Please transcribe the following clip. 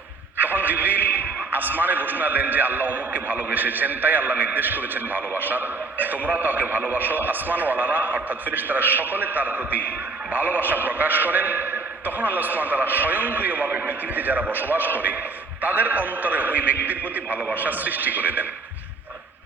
তখন জিবরিল আসমানে ঘোষণা দেন যে আল্লাহ অমুককে ভালোবেসেছেন, তাই আল্লাহ নির্দেশ করেছেন ভালোবাসার, তোমরা তাকে ভালোবাসো। আসমানওয়ালারা অর্থাৎ ফেরেশতারা সকলে তার প্রতি ভালোবাসা প্রকাশ করেন। তখন আল্লাহ সুবহানাহু ওয়া তাআলা স্বয়ংক্রিয়ভাবে পৃথিবীতে যারা বসবাস করে তাদের অন্তরে ওই ব্যক্তির প্রতি ভালোবাসা সৃষ্টি করে দেন।